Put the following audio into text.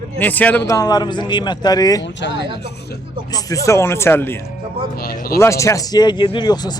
Neçədir bu danalarımızın qiymətləri? 13.50 ilə üst-üstə. Üst-üstə 13.50-yə. Bunlar kəskiyə gedir yoxsa?